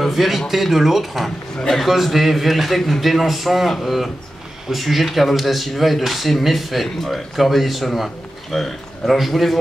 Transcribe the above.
Vérité de l'autre, à cause des vérités que nous dénonçons au sujet de Carlos da Silva et de ses méfaits, Corbeil-Essonnois. Alors je voulais vous